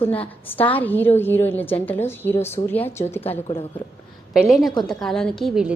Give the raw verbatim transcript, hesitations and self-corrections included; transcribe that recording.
ఉన్న star hero హీరోయిన్ల జంటలో hero సూర్య, జ్యోతికాలు కూడా ఒకరు. పెళ్ళైన కొంతకాలానికి వీళ్ళ.